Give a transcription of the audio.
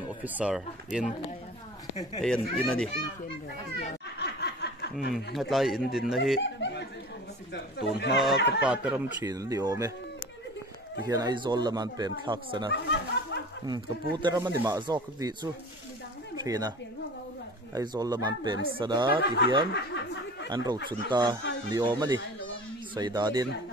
Officer in hei an in ani. Hetlai in din na hi tun hma ka pa te ram thin ani awm e. Tihian Aizawl lama an pem thlak san a. Ka pu te ram ani mah zawk ka tih chu thin a. Aizawl lama an pem san a tihian an rochun ta ni awm ani sawi danin.